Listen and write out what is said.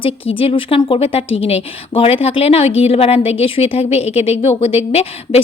যে কী যে লুস্কান করবে তার ঠিক নেই। ঘরে থাকলে না ওই গ্রিল বারান্দায় গিয়ে শুয়ে থাকবে, একে দেখবে ওকে দেখবে, বেশ।